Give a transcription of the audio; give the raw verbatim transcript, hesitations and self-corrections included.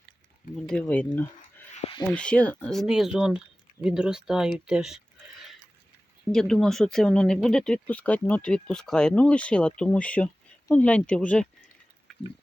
Буде видно. Он ще знизу он відростають теж. Я думала, що це воно не буде відпускати, але відпускає. Ну, лишила, тому що, вон гляньте, вже.